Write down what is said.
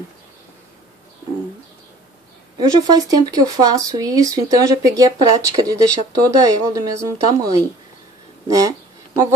Eu já faz tempo que eu faço isso, então eu já peguei a prática de deixar toda ela do mesmo tamanho, né? Mas